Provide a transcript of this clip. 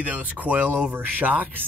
Those coilover shocks.